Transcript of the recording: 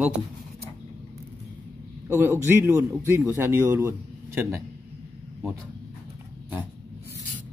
Ốc zin luôn, ốc zin của Sanyo luôn. Chân này. Một. Này.